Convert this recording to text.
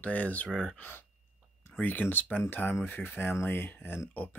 Days where you can spend time with your family and open.